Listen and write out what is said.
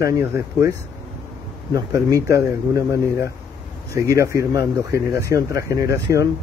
Años después nos permita de alguna manera seguir afirmando generación tras generación.